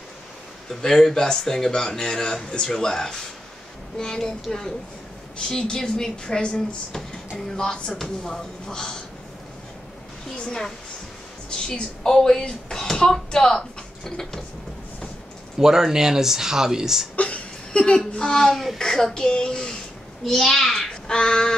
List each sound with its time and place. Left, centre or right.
0.7 s speech: centre
10.4 s speech: centre
15.6 s speech: centre
17.1 s a sound: left
17.7 s a child's voice: centre